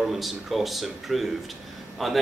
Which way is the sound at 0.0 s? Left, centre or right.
Centre.